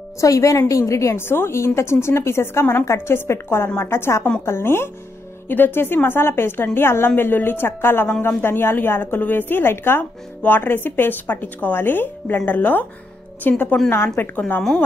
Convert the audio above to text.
So ఇవేనండి ingredients. ఇంత చిన్న చిన్న పీసెస్గా మనం కట్ చేసి పెట్టుకోవాలన్నమాట చేప ముక్కల్ని. ఇది వచ్చేసి మసాలా పేస్ట్ అండి. అల్లం, వెల్లుల్లి, చెక్క, లవంగం, ధనియాలు, యాలకులు వేసి లైట్గా వాటర్ వేసి పేస్ట్ పట్టించుకోవాలి బ్లెండర్లో. చింతపండు నానపెట్టుకుందాము.